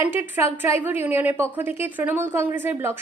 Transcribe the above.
Truck driver ইউনিয়নের পক্ষ থেকে তৃণমূল কংগ্রেসের ব্লক।